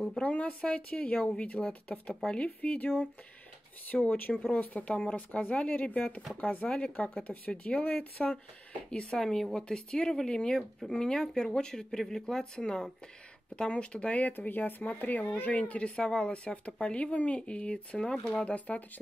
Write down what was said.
Выбрал на сайте, я увидела этот автополив в видео. Все очень просто там рассказали ребята, показали, как это все делается. И сами его тестировали. И меня в первую очередь привлекла цена. Потому что до этого я смотрела, уже интересовалась автополивами, и цена была достаточно.